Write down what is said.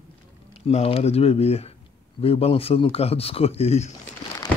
Na hora de beber. Veio balançando no carro dos Correios.